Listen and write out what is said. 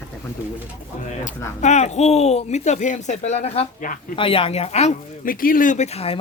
แต่คนดูเลยสนาม คู่มิสเตอร์เพมเสร็จไปแล้วนะครับ ยัง อย่างเอ้าเมื่อกี้ลืมไปถ่าย